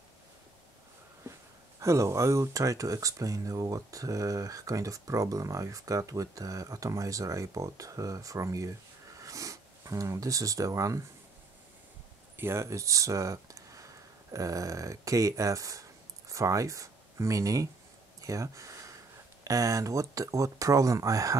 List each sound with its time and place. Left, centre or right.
1.8 s speech: right
12.4 s speech: right
18.2 s a sound: right
19.4 s speech: right